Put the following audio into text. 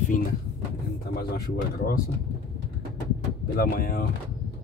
Fina, não tá mais uma chuva grossa. Pela manhã.